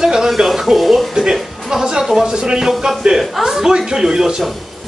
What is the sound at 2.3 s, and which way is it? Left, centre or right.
Speech, right.